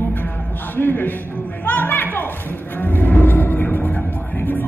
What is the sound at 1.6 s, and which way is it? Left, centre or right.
Music, left.